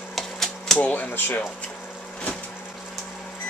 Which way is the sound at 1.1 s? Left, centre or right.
Left.